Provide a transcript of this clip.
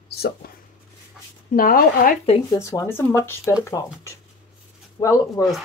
So now I think this one is a much better plant. Well worth.